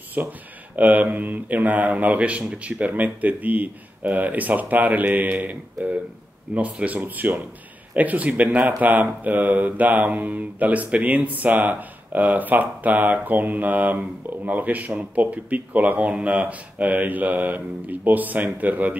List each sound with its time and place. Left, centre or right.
0.2 s speech: right